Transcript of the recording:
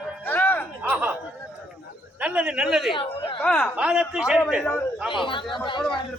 ஆஹா, நல்லது நல்லது. பாதத்தை சேர்த்து. ஆமா.